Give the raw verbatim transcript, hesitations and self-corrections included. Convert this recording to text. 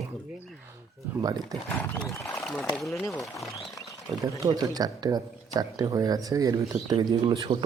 বাড়িতে। মাথাগুলো নেবো। ওই দেখতে পাচ্ছ, চারটে চারটে হয়ে গেছে। এর ভিতর থেকে যেগুলো ছোট।